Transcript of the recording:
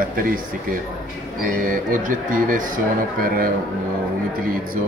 Caratteristiche oggettive sono per un utilizzo.